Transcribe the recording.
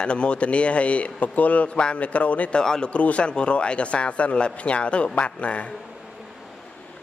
អនុមោទនាឲ្យបកគលក្បាលមីក្រូនេះទៅឲ្យលោកគ្រូសិន ព្រោះរកឯកសារសិន ឡើយផ្ញើទៅបាត់ណា។